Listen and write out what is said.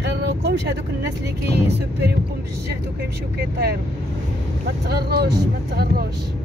يغروكمش هذوك الناس اللي كيسوبريوكم بالجهد وكيمشيو كيطيروا، ما تغروش ما تغروش.